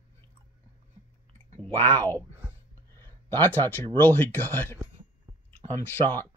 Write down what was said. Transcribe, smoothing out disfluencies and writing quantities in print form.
Wow. That's actually really good. I'm shocked.